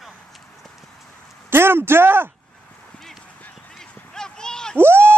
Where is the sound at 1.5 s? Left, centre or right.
Right.